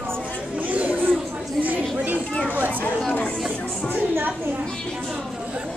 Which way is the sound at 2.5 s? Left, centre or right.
Right.